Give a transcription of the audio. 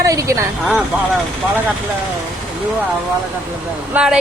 ഇരിക്കണ? പാലക്കാട്ടിലെ. വാടക.